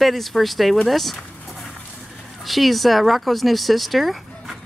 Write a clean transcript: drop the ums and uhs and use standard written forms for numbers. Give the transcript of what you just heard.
Betty's first day with us. She's Rocco's new sister.